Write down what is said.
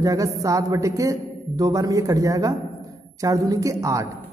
जाएगा 7 बटे के 2 बार में ये कट जाएगा, 4 दूनी के 8।